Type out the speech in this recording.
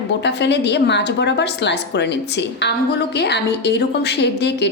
বোটা ফেলে দিয়ে মাঝ বরাবর স্লাইস করে নিচ্ছি। আমগুলোকে আমি এইরকম শেপ দিয়ে কেটে।